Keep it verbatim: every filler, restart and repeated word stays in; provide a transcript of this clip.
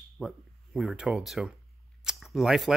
what we were told. So life